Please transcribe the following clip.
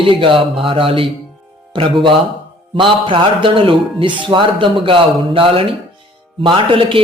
మారాలి. ప్రభువా, మా ప్రార్థనలు నిస్వార్థముగా ఉండాలని, మాటలకే.